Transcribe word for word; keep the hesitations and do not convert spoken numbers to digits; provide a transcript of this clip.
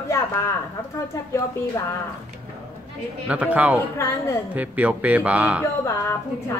ပြပါနောက်တစ်ခေါက်ထပ်ပြောပေးပါ နောက်တစ်ခေါက် อีกครั้งหนึ่ง เทเปียวเปบา ပြောပါพูดช้า。